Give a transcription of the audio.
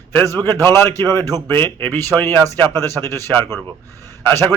ফেসবুকে ডলার কিভাবে ঢুকবে এ বিষয় নিয়ে আজকে আপনাদের সাথে একটু শেয়ার করব। আশা করি।